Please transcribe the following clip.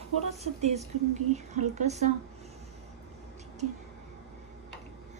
थोड़ा सा तेज़ करूँगी, हल्का सा, ठीक है।